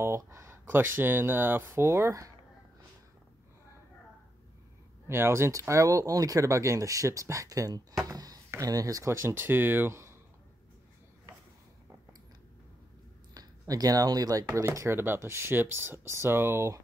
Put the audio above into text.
Collection 4. Yeah, I only cared about getting the ships back then. And then here's collection 2. Again, I only like really cared about the ships, so.